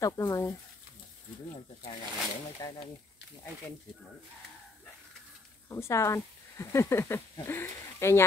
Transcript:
Tục rồi mọi người. Chị đứng hơi xa xa ra để mấy cái đó ấy cái xịt mũi. Không sao anh. Về nhà.